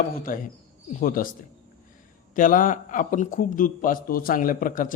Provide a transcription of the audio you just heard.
होत असते. त्याला आपण खूप दूध पाजतो, चांगल्या प्रकारच्या.